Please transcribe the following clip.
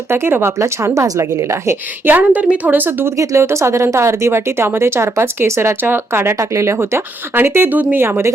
शकता की रवा आपला छान भाजला गेलेला आहे. यानंतर मी थोडंसं दूध घेतलं होतं, साधारणतः अर्धी वाटी. त्यामध्ये 4-5 केसराच्या काड्या टाकलेल्या होत्या आणि ते दूध मी यामध्ये.